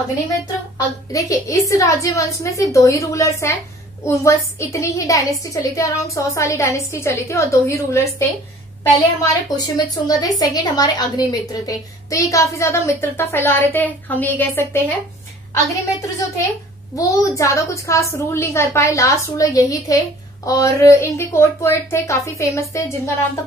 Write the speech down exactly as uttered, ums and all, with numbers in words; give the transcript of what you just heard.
अग्निमित्र, देखिए इस राज्यवंश में सिर्फ दो ही रूलर्स हैं, बस इतनी ही डायनेस्टी चली थी, अराउंड सौ साल ही डायनेस्टी चली थी और दो ही रूलर्स थे। पहले हमारे पुष्यमित्र शुंग थे, सेकंड हमारे अग्निमित्र थे। तो ये काफी ज्यादा मित्रता फैला रहे थे, हम ये कह सकते हैं। अग्निमित्र जो थे वो ज्यादा कुछ खास रूल नहीं कर पाए, लास्ट रूलर यही थे। और इनके कोर्ट पोएट थे, काफी फेमस थे, जिनका नाम था।